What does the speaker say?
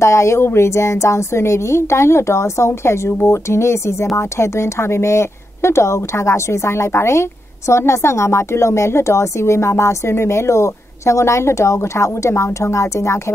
သာယာရေးဥပဒေကြမ်းအကြောင်းဆွေးနွေးပြီး တိုင်းလွှတ်တော်ဆုံးဖြတ်ယူဖို့ ဒီနေ့အစီအစဉ်မှာထည့်သွင်းထားပေမဲ့ လွှတ်တော်ဥက္ကဋ္ဌကရွှေ့ဆိုင်းလိုက်ပါတယ်။ ဇွန်25မှာပြုလုပ်မဲ့လွှတ်တော်အစည်းအဝေးမှာမှဆွေးနွေးမယ်လို့ ရန်ကုန်တိုင်းလွှတ်တော်ဥက္ကဋ္ဌဦးတင်မောင်ထွန်းကကြေညာခဲ့